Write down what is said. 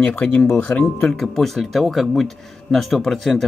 Необходимо было хранить только после того, как будет на 100%